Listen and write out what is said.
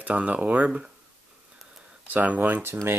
On the orb. So I'm going to make